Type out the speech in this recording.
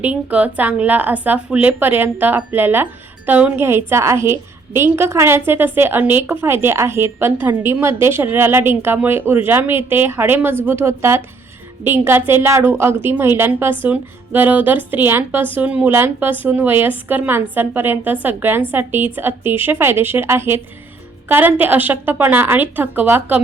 डिंक चांगला असा फुलेपर्यंत आपल्याला तळून घ्यायचा आहे. डिंक खाण्याचे तसे अनेक फायदे आहेत, पण थंडीमध्ये शरीराला डिंकामुळे ऊर्जा मिळते, हाडे मजबूत होतात. डिंकाचे लाडू अगदी महिलांपासून, गरोदर स्त्रियांपासून, मुलांपासून वयस्कर माणसांपर्यंत सगळ्यांसाठीच अतिशय फायदेशीर आहेत, कारण ते अशक्तपणा आणि थकवा कमी.